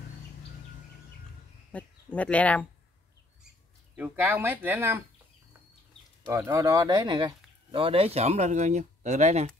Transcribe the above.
Mét lẻ năm. Chiều cao 1,05 m. Rồi đo đo đế này coi. Đo đế sởm lên coi nhiêu. Từ đây nè.